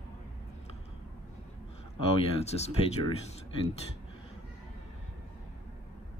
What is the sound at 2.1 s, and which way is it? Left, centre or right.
Speech, left.